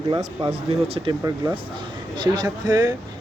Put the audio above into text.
Glass, পাশ দিয়ে হচ্ছে temper glass. সেই সাথে।